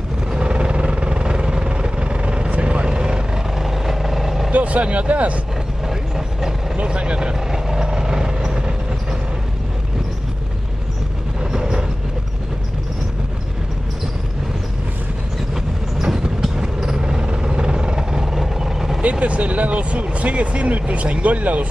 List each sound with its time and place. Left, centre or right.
0.3 s vehicle: right
3.5 s vehicle: centre
4.5 s speech: right
5.9 s vehicle: centre
6.8 s vehicle: right
7.3 s vehicle: centre
11.5 s train: centre
15.5 s vehicle: centre
19.0 s speech: right